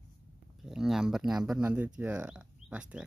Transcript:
Nyamber-nyamber nanti dia pasti.